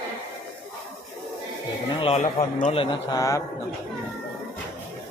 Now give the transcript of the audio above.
เดี๋ยวไปนั่งรอรับพรตรงโน้นเลยนะครับ